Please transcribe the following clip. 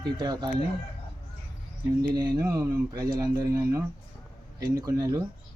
Sita colony నుండి నేను ప్రజలందరూ నన్ను ఎన్నుకున్నారు.